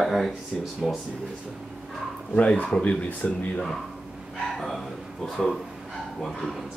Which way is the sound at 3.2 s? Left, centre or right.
Left.